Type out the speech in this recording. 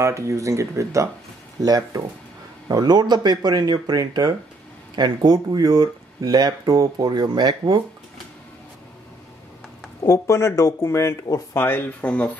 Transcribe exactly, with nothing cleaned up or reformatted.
Start using it with the laptop. Now load the paper in your printer and go to your laptop or your MacBook. Open a document or file from the